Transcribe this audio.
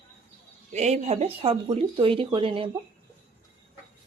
এইভাবে সবগুলি তৈরি করে নেব।